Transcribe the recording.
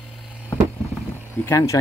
You can change.